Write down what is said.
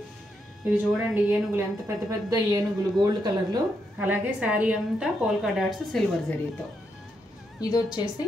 ఇది చూడండి ఏనుగులు ఎంత పెద్ద పెద్ద ఏనుగులు గోల్డ్ కలర్లో. అలాగే శారీ అంతా polka dots silver జరీతో. ఇది వచ్చేసి.